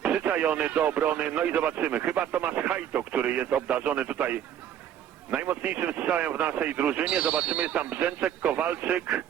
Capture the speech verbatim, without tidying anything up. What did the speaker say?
Przyczajony do obrony, no i zobaczymy. Chyba Tomasz Hajto, który jest obdarzony tutaj najmocniejszym strzałem w naszej drużynie. Zobaczymy, jest tam Brzęczek, Kowalczyk.